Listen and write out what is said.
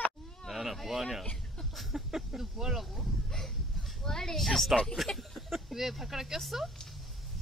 나연아, 뭐하냐? 너 뭐 하려고? She's stuck. 왜 발가락 꼈어?